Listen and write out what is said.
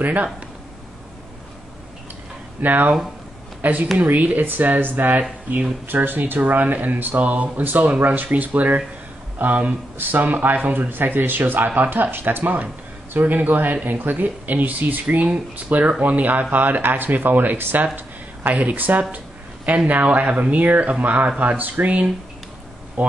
It up. Now, as you can read, it says that you first need to run and install and run ScreenSplitr. Some iPhones were detected. It shows iPod Touch. That's mine. So we're going to go ahead and click it, and you see ScreenSplitr on the iPod. Asks me if I want to accept. I hit accept, and now I have a mirror of my iPod screen.